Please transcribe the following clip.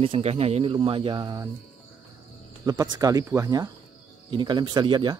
Ini cengkehnya ya, ini lumayan lebat sekali buahnya. Ini kalian bisa lihat ya.